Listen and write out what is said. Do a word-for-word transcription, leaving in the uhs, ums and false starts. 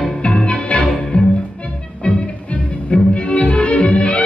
(no speech)